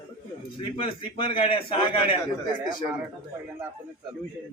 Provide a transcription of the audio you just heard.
Sleeper गाड्या, सहा गाड्या. महाराष्ट्रात पहिल्यांदा आपणच चालू केलं.